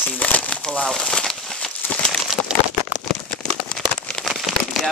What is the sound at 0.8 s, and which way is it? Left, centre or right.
Speech, centre.